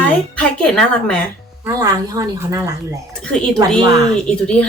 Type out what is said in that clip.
แพ็กเกจน่ารักไหม น่ารักยี่ห้อนี้เขาน่ารักอยู่แล้ว คืออีตูดี้ หวานๆ อีตูดี้